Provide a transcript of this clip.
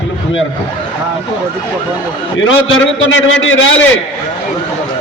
పిలుపు మేరకు ఈరోజు జరుగుతున్నటువంటి ర్యాలీ.